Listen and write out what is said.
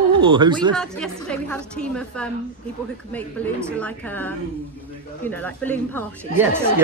Oh, who's this? Yesterday we had a team of people who could make balloons for like a, you know, like balloon parties. Yes.